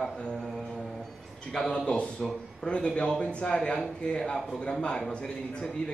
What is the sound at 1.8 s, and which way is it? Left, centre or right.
A man's voice, left.